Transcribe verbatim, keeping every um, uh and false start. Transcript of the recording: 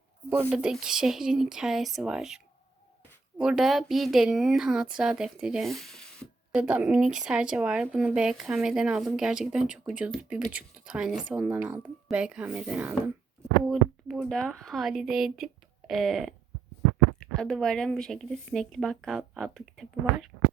Burada da iki şehrin hikayesi var. Burada bir delinin hatıra defteri. Burada da minik serçe var. Bunu B K M'den aldım. Gerçekten çok ucuz. Bir buçuklu tanesi, ondan aldım. B K M'den aldım. Bu, burada Halide Edip e, adı varan bu şekilde Sinekli Bakkal adlı kitabı var.